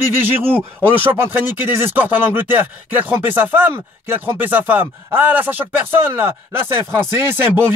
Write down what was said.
Olivier Giroud, on le chope en train de niquer des escortes en Angleterre, qu'il a trompé sa femme, qu'il a trompé sa femme. Ah là, ça choque personne, là. Là, c'est un Français, c'est un bon.